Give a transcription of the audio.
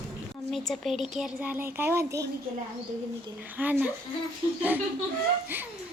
मम्मीचं पेडिकेअर झालंय. काय म्हणते? केलं, आम्ही दोघींनी केलं. हा ना.